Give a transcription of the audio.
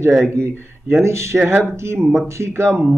जाएगी, यानी शहद की मक्खी का।